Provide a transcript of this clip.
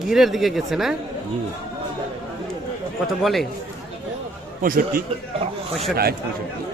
গিরের দিকে গেছে না? কত বলে? 65। 65। 60, 65।